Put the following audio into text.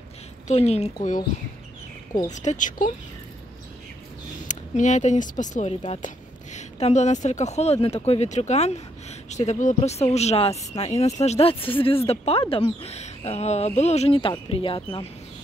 Тоненькую кофточку. Меня это не спасло, ребят. Там было настолько холодно, такой ветрюган, что это было просто ужасно. И наслаждаться звездопадом было уже не так приятно.